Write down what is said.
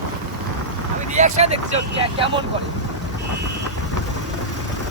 আমি রিয়াকশন দেখছি ও কেমন করে।